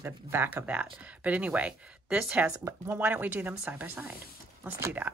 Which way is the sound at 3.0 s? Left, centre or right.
Right.